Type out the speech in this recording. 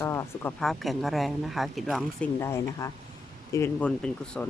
ก็สุขภาพแข็งแรงนะคะ คิดหวังสิ่งใดนะคะ ที่เป็นบุญเป็นกุศล